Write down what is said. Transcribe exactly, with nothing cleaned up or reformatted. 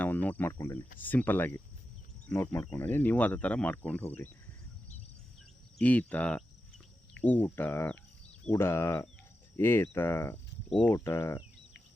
ಒಂದು ನೋಟ್ ಮಾಡ್ಕೊಂಡೀನಿ, ಸಿಂಪಲ್ಲಾಗಿ ನೋಟ್ ಮಾಡ್ಕೊಂಡೀನಿ. ನೀವು ಅದೇ ಥರ ಮಾಡ್ಕೊಂಡು ಹೋಗ್ರಿ. ಈತ, ಊಟ, ಉಡ, ಏತ, ಓಟ.